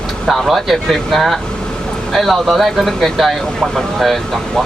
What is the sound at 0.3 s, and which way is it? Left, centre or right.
Speech, centre.